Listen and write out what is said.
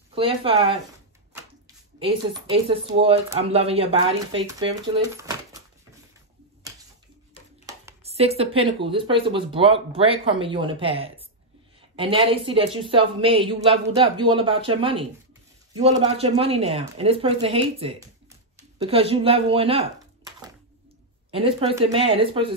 Clarify Ace of Swords, I'm loving your body, fake spiritualist. Six of Pentacles. This person was breadcrumbing you in the past. And now they see that you self-made, you leveled up, you all about your money. You all about your money now. And this person hates it because you leveling up. And this person mad. This person